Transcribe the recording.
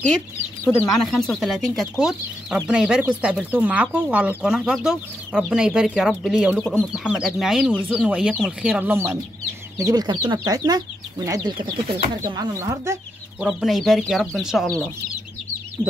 فضل معانا 35 كتكوت، ربنا يبارك، واستقبلتهم معاكم وعلى القناة برضه. ربنا يبارك يا رب ليا ولكم امه محمد أجمعين، ويرزقني وإياكم الخير، اللهم امين. نجيب الكرتونه بتاعتنا ونعد الكتاكيت اللي خارجه معانا النهارده، وربنا يبارك يا رب ان شاء الله.